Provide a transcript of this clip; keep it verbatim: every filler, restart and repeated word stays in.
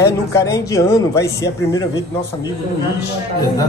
É, no Caré Indiano, vai ser a primeira vez do nosso amigo Luiz. Exatamente.